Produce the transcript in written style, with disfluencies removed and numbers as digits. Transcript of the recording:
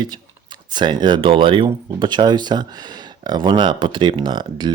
Це доларів, вибачаюся. Вона потрібна для.